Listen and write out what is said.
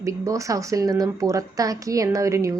Big boss ഹൗസിൽ നിന്നും പുറത്താക്കി എന്ന ഒരു ന്യൂസ്.